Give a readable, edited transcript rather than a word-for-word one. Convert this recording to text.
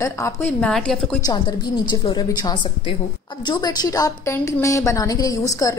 आप कोई मैट या फिर कोई चादर भी नीचे फ्लोर पे बिछा सकते हो। अब जो बेडशीट आप टेंट में बनाने के लिए यूज़ कर